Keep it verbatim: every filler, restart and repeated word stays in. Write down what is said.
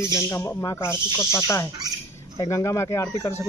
गंगा माँ का आरती कर पाता है। गंगा माँ के आरती कर।